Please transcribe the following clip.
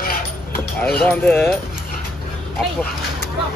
அதுதான் வந்து அப்போ.